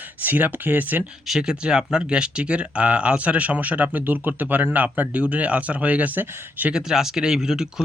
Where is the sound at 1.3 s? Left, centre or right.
Centre; by 6.7 s right.